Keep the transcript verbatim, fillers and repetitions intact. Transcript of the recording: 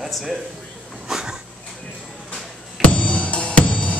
That's it.